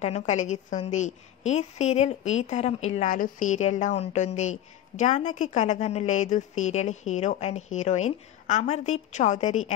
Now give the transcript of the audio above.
కలిగిస్తుంది. ఈ సీరియల్ ఈ తరం ఇల్లాలు సీరియల్లా ఉంటుంది. Janaki Kalaganaledu serial hero and heroine Amardeep Chowdary.